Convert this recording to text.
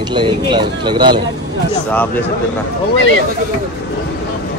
ఇట్లా ఇట్లా ఇట్లా ఎగరాలి. సాఫ్ చేసే తిర్రా.